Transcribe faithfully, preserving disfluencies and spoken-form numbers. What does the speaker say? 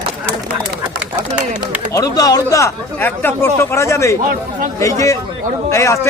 অরূপদা, অরূপদা, একটা প্রশ্ন করা যাবে? এই যে এই আসতে।